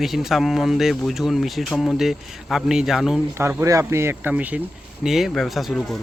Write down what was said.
Machine সম্বন্ধে বুঝুন, machine সম্বন্ধে আপনি জানুন, তারপরে আপনি একটা মেশিন নিয়ে ব্যবসা শুরু করুন।